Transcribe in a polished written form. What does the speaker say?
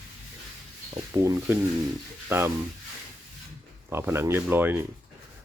เอาปูนขึ้นตาม ฝาผนังเรียบร้อยนี่